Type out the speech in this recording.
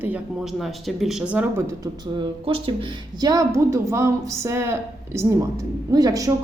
Як можна ще більше заробити тут коштів, я буду вам все знімати. Ну, якщо